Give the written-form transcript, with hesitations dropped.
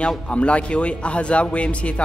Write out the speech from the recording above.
አምላኬ ሆይ፣ አሕዛብ ወይም ሴት